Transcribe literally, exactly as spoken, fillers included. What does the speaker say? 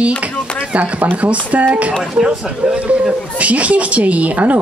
Tak, pan Chvostek. Všichni chtějí, ano.